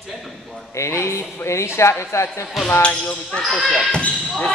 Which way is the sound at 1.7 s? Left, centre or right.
Left.